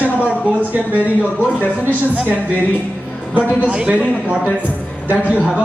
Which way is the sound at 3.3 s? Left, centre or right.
Right.